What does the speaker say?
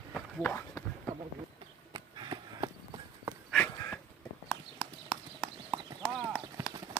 Buah.